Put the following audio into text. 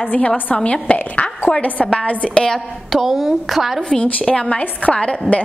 Em relação à minha pele. A cor dessa base é a Tom Claro 20, é a mais clara.